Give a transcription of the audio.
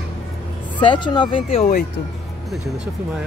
7,98. Deixa eu filmar.